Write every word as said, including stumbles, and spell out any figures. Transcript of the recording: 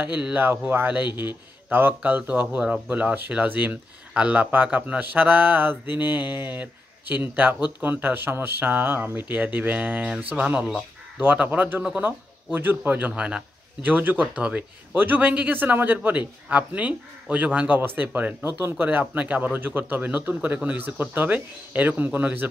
ইল্লা হুয়া আলাইহি তাওয়াক্কালতু ওয়া হুয়া রাব্বুল আরশিল আযীম। আল্লাহ পাক আপনার সারা দিনের চিন্তা উৎকণ্ঠার সমস্যা মিটিয়ে দিবেন। সুবহানাল্লাহ। দোয়াটা পড়ার জন্য কোনো অজুর প্রয়োজন হয় না যে অজু করতে হবে। অজু ভেঙে গেছে নামাজের পরে, আপনি অজু ভাঙ্গা অবস্থায় পড়েন, নতুন করে আপনাকে আবার অজু করতে হবে, নতুন করে কোনো কিছু করতে হবে, এরকম কোনো কিছু।